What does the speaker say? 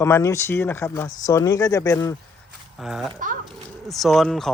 ประมาณนิ้วชี้นะครับเนาะโซนนี้ก็จะเป็น โซนของ